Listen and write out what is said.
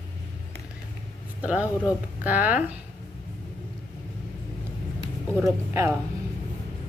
Setelah huruf K, huruf L.